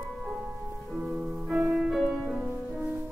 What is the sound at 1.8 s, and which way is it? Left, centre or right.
Music, centre.